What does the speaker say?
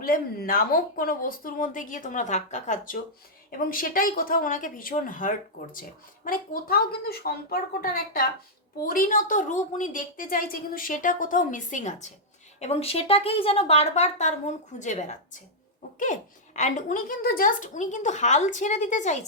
নামক কোনো বস্তুর মধ্যে গিয়ে তোমরা ধাক্কা খাচ্ছ এবং সেটাই কোথাও ওনাকে ভীষণ হার্ট করছে। মানে কোথাও কিন্তু সম্পর্কটার একটা পরিণত রূপ উনি দেখতে চাইছে, কিন্তু সেটা কোথাও মিসিং আছে এবং সেটাকেই যেন বারবার তার মন খুঁজে বেড়াচ্ছে। ওকে, অ্যান্ড উনি কিন্তু হাল ছেড়ে দিতে চাইছে।